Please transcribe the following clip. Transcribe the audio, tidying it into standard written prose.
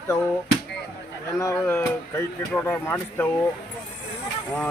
ಏನಾದ್ರು ಕೈ ಕಿಟೋಟ ಮಾಡಿಸ್ತೇವು.